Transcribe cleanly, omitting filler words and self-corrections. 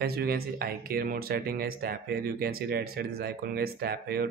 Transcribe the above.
Friends, you can see iCare mode setting guys, tap here. You can see right side this icon guys, tap here.